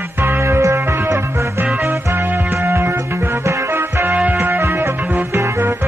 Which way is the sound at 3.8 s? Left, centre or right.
Right.